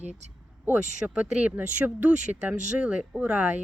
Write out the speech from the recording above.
Ось що потрібно, щоб душі там жили у раї.